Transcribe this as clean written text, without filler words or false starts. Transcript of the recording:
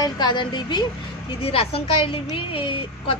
కాదండి ఇవి, ఇది రసం కాయలు. ఇవి.